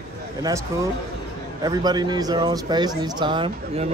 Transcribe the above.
And that's cool. Everybody needs their own space, needs time. You know what I mean?